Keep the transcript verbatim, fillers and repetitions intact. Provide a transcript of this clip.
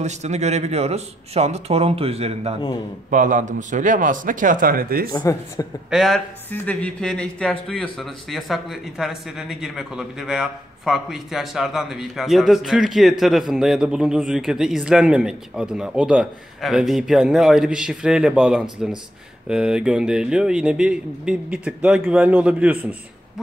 Çalıştığını görebiliyoruz. Şu anda Toronto üzerinden Hmm. bağlandığımı söylüyor ama aslında Kağıthane'deyiz. Eğer siz de V P N'e ihtiyaç duyuyorsanız işte yasaklı internet sitelerine girmek olabilir veya farklı ihtiyaçlardan da V P N Ya da servisine Türkiye tarafında ya da bulunduğunuz ülkede izlenmemek adına o da Evet. V P N'le ayrı bir şifreyle bağlantılarınız e, gönderiliyor. Yine bir, bir, bir tık daha güvenli olabiliyorsunuz.